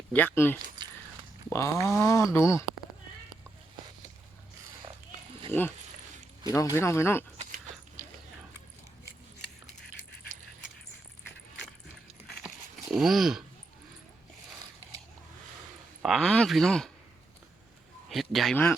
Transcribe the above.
ยักษ์นี่ ป๊าด ดู โอ้ พี่น้อง พี่น้อง พี่น้อง โอ้ ป๊าด พี่น้อง เห็ดใหญ่มาก